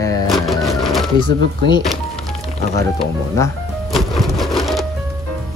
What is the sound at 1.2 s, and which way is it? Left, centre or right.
Speech, centre.